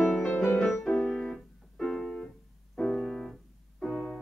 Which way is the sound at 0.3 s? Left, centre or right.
Left.